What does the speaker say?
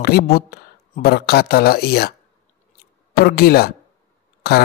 ribut, berkatalah ia, "Pergilah,